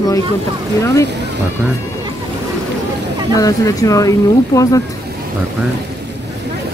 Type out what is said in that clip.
Smo i kontaktirali. Tako je. Nadam se da ćemo i nju upoznat. Tako je.